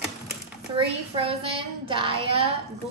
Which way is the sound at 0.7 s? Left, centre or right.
Centre.